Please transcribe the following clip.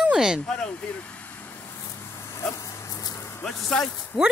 Doing? Hold on, Peter. What'd you say? What